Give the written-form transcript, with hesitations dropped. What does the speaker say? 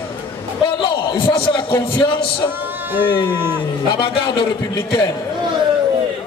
Oh non, il faut asala confiance na bagarde républicaine.